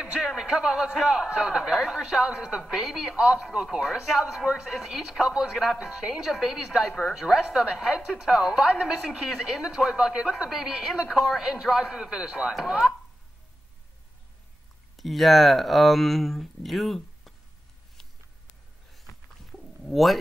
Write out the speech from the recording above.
Jeremy, come on, let's go. So the very first challenge is the baby obstacle course. How this works is each couple is going to have to change a baby's diaper, dress them head to toe, find the missing keys in the toy bucket, put the baby in the car, and drive through the finish line. Yeah, you... What